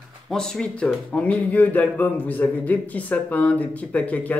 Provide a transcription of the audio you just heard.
Ensuite, en milieu d'album, vous avez des petits sapins, des petits paquets.